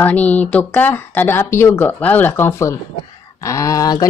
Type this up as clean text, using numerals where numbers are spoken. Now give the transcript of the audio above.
Ni tukar, tak ada api juga, barulah confirm.